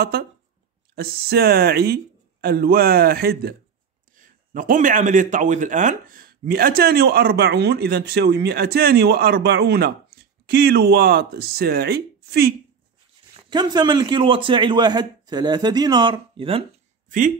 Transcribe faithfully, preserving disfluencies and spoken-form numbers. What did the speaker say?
الساعي الواحد. نقوم بعملية تعويض الآن. مئتان وأربعون إذا تساوي مئتان وأربعون كيلو واط ساعي في كم ثمن الكيلو واط ساعي الواحد؟ ثلاثة دينار. إذا في.